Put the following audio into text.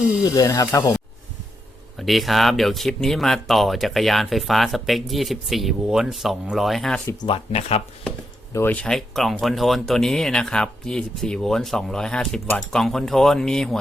ดเลยนะครับถ้าผม สวัสดีครับ เดี๋ยวคลิปนี้มาต่อจักรยานไฟฟ้าสเปค 24 โวลต์ 250 วัตต์นะครับ โดยใช้กล่อง control ตัวนี้นะครับ 24 โวลต์ 250 วัตต์ กล่อง control มีหัว